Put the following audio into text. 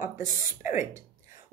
of the Spirit.